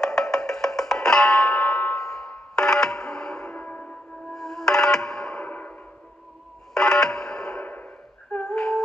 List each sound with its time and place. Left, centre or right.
0.0 s music: centre
4.3 s music: centre
6.7 s telephone dialing: centre
7.7 s a sound: left
8.5 s humming: centre